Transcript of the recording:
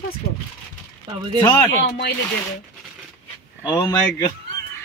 कसको? मैले दिएको। Oh my God.